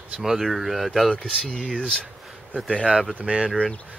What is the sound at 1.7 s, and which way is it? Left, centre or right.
Speech, centre.